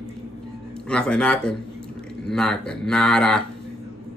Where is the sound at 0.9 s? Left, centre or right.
Centre.